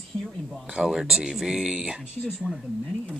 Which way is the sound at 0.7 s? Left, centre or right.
Centre.